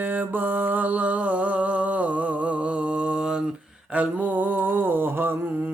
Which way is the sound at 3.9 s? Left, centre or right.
Right.